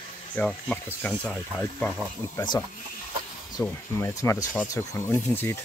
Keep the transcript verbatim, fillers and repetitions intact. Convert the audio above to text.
Ja, macht das Ganze halt haltbarer und besser. So, wenn man jetzt mal das Fahrzeug von unten sieht.